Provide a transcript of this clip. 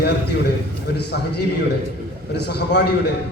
വിദ്യാർത്ഥിയുടെ, ഒരു സഹജീവിയുടെ, ഒരു സഹപാഠിയുടെ.